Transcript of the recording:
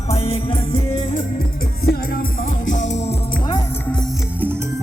ไปกระซิบเสื้อดำเบาเบา